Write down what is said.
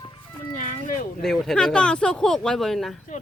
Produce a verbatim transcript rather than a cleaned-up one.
มันยางเร็ว เร็วเถอะ หาต่อเสื้อโคกไว้บ่อยนะ